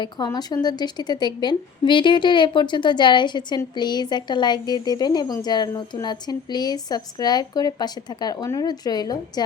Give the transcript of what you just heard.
ক্ষমা সুন্দর দৃষ্টিতে দেখবেন। ভিডিওটির এ পর্যন্ত যারা এসেছেন প্লিজ একটা লাইক দিয়ে দেবেন এবং যারা নতুন আছেন প্লিজ সাবস্ক্রাইব করে পাশে থাকার অনুরোধ রইল।